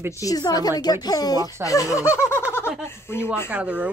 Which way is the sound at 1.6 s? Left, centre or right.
Left.